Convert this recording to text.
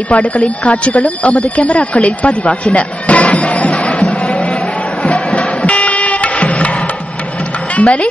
வழிபாடுகளின் காட்சிகளும் எமது கேமராக்களில் பதிவாகின. மலை.